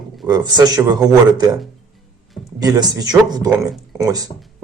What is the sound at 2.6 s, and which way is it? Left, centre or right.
Speech, centre.